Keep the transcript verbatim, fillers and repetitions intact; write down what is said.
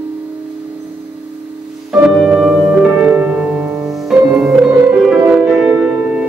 (no speech)